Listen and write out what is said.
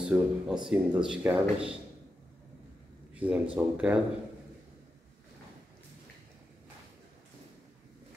Ao cimo das escadas, fizemos ao bocado.